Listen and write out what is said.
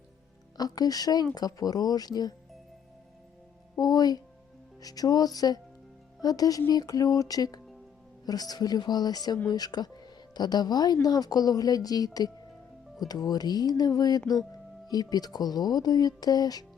А кишенька порожня. Ой, що це? А де ж мій ключик? Розхвилювалася мишка. Та давай навколо глядіти. У дворі не видно, і під колодою теж.